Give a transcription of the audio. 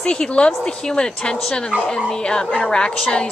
See, he loves the human attention and the interaction.